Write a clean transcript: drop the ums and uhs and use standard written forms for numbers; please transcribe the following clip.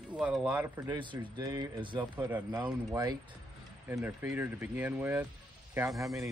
What a lot of producers do is they'll put a known weight in their feeder to begin with, count how many